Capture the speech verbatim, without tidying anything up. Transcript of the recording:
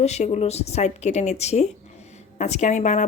সেগুলোর সাইড কেটে নিচ্ছি। আজকে আমি বানাবো।